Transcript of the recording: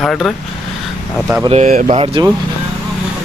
ହାଟରେ, ଆଉ ତାପରେ ବାହାରି ଯିବୁ।